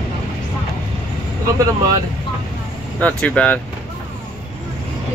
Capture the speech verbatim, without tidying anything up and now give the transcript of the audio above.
A little bit of mud. Not too bad.